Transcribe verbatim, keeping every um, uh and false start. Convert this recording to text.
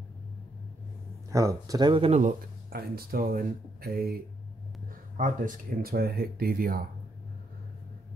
Hello, today we're going to look at installing a hard disk into a H I C D V R.